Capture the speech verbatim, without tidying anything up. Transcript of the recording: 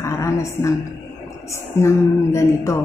Nakaranas ng, ng ganito.